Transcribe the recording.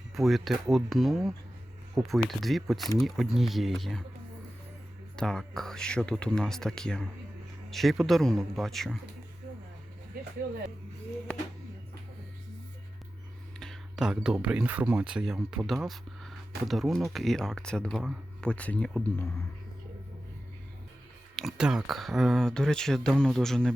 Купуєте одну, купуєте дві по ціні однієї. Так, що тут у нас таке? Ще й подарунок бачу. Так, добре, інформацію я вам подав. Подарунок і акція 2 по ціні одного. Так, до речі, давно дуже не